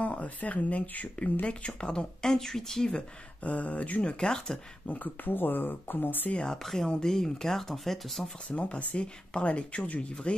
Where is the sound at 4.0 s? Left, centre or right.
Left.